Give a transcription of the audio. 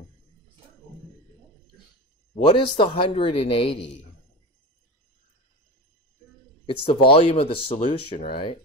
What is the 180? It's the volume of the solution, right?